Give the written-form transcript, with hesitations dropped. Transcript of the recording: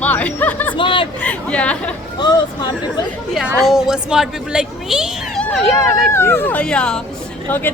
Smart. Smart. Yeah. Oh, smart people. Yeah. Oh, smart people like me. Yeah, like you. Yeah. Okay.